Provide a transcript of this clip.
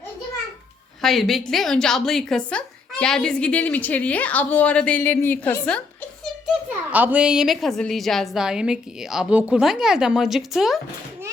Hayır, bekle. Önce abla yıkasın. Gel biz gidelim içeriye. Abla o arada ellerini yıkasın. Ablaya yemek hazırlayacağız daha. Yemek, abla okuldan geldi ama acıktı.